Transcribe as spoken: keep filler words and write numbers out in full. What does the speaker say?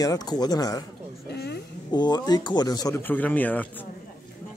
Koden här. Och i koden så har du programmerat.